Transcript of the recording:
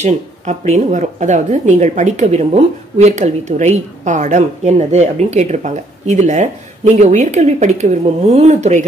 அப்படின்னு வரும். அதாவது நீங்கள் படிக்க விரும்பும் உயர்கல்வித்துறை பாடம் என்னது அப்படின்னு கேட்டிருப்பாங்க. இதுல நீங்க உயர்கல்வி படிக்க விரும்பும் 3 துறைகள்.